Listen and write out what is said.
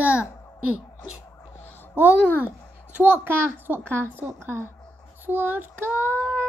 Oh my. SWAT car, SWAT car, SWAT car, SWAT car.